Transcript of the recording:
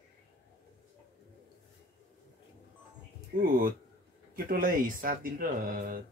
ऊ केटोलाई 7 दिन र।